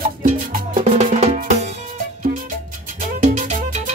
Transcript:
(no speech)